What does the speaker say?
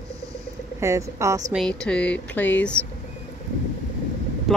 Have asked me to please.